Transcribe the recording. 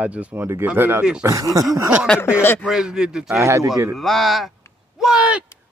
I just wanted to get that out. Listen, would you want a damn president to tell you a lie? What?